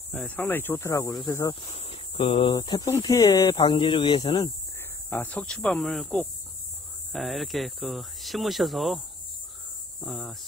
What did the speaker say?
상당히 좋더라고요. 그래서 그 태풍 피해 방지를 위해서는 석추밤을 꼭 이렇게 그 심으셔서.